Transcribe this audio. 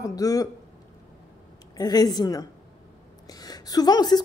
De résine. Souvent aussi, ce